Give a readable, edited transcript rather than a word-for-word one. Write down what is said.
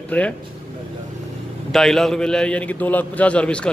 है 2.5 लाख रुपये ले, यानी कि 2,50,000 रुपये इसका।